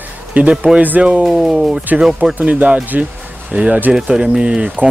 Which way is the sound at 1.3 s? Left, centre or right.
Centre.